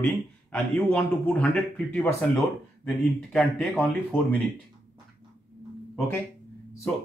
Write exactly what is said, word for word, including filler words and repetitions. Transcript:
And you want to put hundred fifty percent load, then it can take only four minutes. Okay, so.